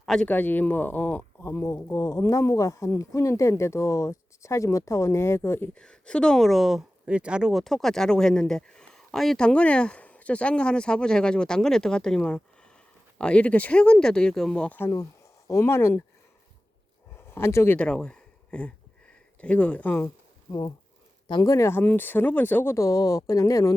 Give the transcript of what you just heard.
아직까지 그 엄나무가 한 9년 됐는데도 사지 못하고 내 그 수동으로 자르고 톡가 자르고 했는데, 아, 이 당근에 저 싼 거 하나 사보자 해가지고 당근에 들어갔더니만, 아, 이렇게 최근데도 이렇게 뭐 한 5만원 안쪽이더라고요. 예. 자, 이거, 뭐, 당근에 한 서너 번 써고도 그냥 내놓는.